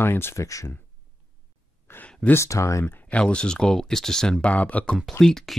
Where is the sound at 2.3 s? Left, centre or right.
Left.